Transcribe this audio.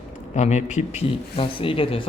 그다음에 pp가 쓰이게 돼서.